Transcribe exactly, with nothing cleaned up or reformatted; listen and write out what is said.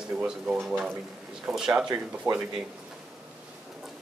It wasn't going well. I mean, there's a couple shots or even before the game.